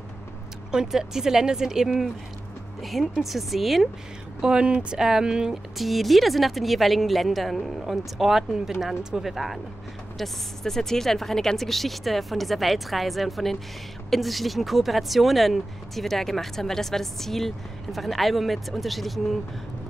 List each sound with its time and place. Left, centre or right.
0.7 s speech: centre
4.4 s speech: centre
5.8 s speech: centre